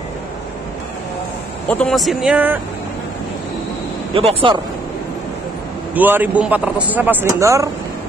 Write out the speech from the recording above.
Untuk mesinnya ya boxer 2400 cc 4 silinder.